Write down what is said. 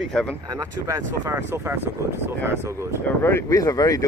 Kevin. Not too bad so far. So far, so good. So far, so good. We had a very